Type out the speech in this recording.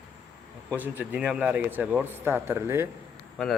Qo'shimcha dinamlarigacha bor, statorli. Mana.